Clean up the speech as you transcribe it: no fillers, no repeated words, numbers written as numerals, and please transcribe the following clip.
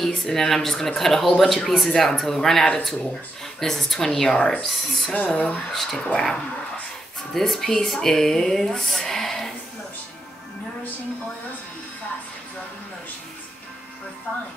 And then I'm just gonna cut a whole bunch of pieces out until we run out of tulle. This is 20 yards, so it should take a while. So this piece is Nourishing oils meet fast absorbing lotions. Refined.